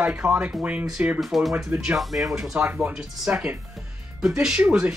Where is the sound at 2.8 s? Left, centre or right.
Centre.